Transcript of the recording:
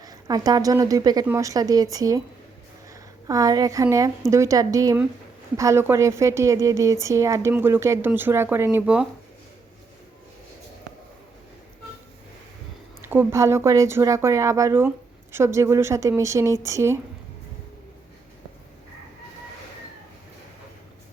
আর তার জন্য 2 প্যাকেট মশলা দিয়েছি। আর এখানে 2টা ডিম ভালো করে ফেটিয়ে দিয়ে দিয়েছি। আর ডিমগুলোকে একদম ঝুরা করে নিব। খুব ভালো করে ঝুরা করে আবারও সবজিগুলোর সাথে মিশিয়ে নিচ্ছি।